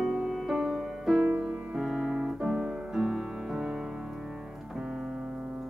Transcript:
(no speech)